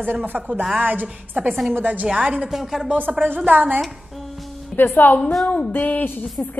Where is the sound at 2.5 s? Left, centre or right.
Centre.